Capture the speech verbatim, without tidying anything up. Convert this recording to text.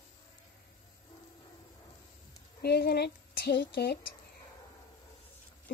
We're gonna take it.